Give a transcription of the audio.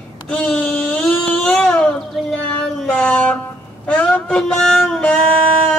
Di, open now, open now.